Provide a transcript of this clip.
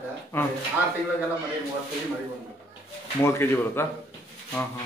6 ತಿಂಗಳಿಗೆಲ್ಲ ಮರಿ 30 ಕೆಜಿ ಮರಿ ಬಂದ್ಬಿಡ್ತದೆ. 30 ಕೆಜಿ ಬರುತ್ತಾ? ಹಾಂ ಹಾಂ.